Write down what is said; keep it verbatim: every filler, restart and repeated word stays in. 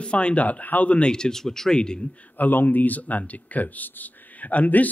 Find out how the natives were trading along these Atlantic coasts. And this